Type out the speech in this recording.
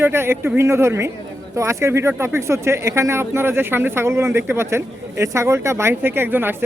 ভিডিওটা একটু ভিন্ন ধর্মী। তো আজকের ভিডিওর টপিকস হচ্ছে, এখানে আপনারা যে সামনে ছাগলগুলো দেখতে পাচ্ছেন, এই ছাগলটা বাইরে থেকে একজন আসছে।